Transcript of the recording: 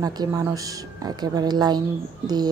নাকি মানুষ একেবারে লাইন দিয়ে।